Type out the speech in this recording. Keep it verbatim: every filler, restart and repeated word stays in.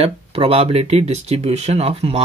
Probability distribution of.